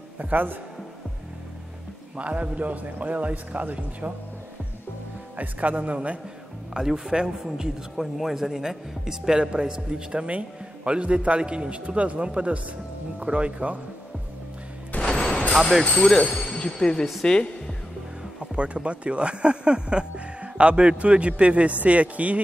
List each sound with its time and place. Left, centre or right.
0.2 s a man's voice: right
2.1 s a man's voice: right
5.3 s a man's voice: right
6.7 s a man's voice: centre; by 13.7 s right
15.1 s music: centre
15.8 s speech: centre
18.4 s a man's voice: right